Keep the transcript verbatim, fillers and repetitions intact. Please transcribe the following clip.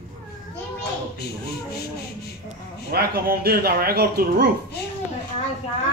When I come home dinner time, I go to the roof.